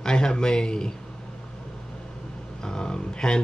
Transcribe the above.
I have my hand.